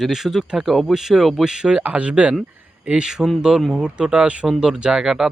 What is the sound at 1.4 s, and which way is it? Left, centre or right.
Speech, centre.